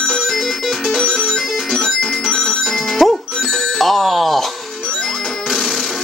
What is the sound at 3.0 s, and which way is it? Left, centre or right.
Music, centre.